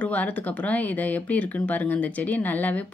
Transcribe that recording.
ஒரு வாரத்துக்கு அப்புறம் இதை எப்படி இருக்குன்னு பாருங்கள். இந்த செடி நல்லாவே